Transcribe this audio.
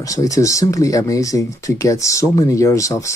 So it is simply amazing to get so many years of